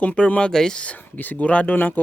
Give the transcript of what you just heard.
Kumpirma, guys, gisigurado na ko.